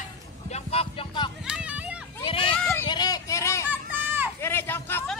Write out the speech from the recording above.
Jongkok, jongkok. Kiri, kiri, kiri. Kiri jongkok.